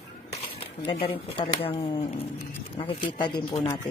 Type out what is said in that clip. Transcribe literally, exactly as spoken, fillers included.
Maganda rin po talagang nakikita din po natin.